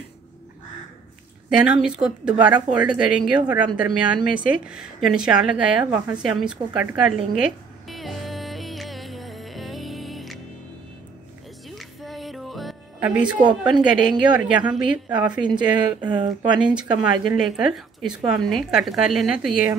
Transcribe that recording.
Then हम इसको दोबारा फोल्ड करेंगे और हम दरमियान में से जो निशान लगाया वहाँ से हम इसको कट कर लेंगे। अभी इसको ओपन करेंगे और यहाँ भी half inch 0.75 inch का मार्जिन लेकर इसको हमने कट कर लेना है। तो ये हम।